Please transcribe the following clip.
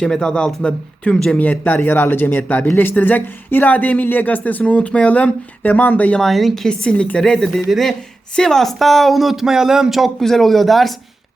Cemiyeti adı altında tüm cemiyetler, yararlı cemiyetler birleştirilecek. İrade-i Milliye gazetesini unutmayalım ve Manda-i Himaye'nin kesinlikle reddedildiğini Sivas'ta unutmayalım. Çok güzel oluyor ders.